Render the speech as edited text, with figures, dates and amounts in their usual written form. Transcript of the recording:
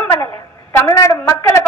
பண்ணல. தமிழ்நாடு மக்களை.